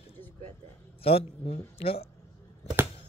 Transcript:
Just grab that. No.